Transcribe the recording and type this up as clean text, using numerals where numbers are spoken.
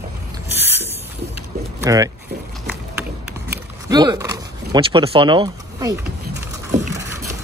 All right. Good. Once you put the funnel, Wait.